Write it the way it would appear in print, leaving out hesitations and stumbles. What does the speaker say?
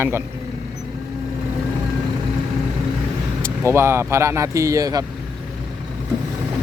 านก่อน เพราะว่าภาระหน้าที่เยอะครับ